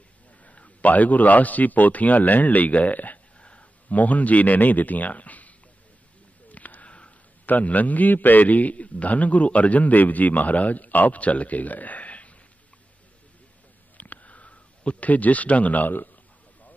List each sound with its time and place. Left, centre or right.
0.5 s a man's voice: left
3.3 s speech: left
6.5 s a man's voice: left
13.9 s a sound: left